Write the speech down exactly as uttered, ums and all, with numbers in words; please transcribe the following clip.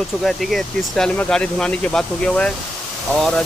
हो चुका है, ठीक है। तीस साल में गाड़ी धुलाने की बात हो गया हुआ है और।